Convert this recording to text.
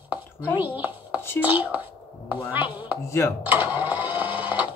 3, 2, 1, go.